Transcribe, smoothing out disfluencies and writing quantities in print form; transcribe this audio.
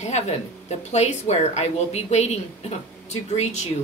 Heaven, the place where I will be waiting to greet you.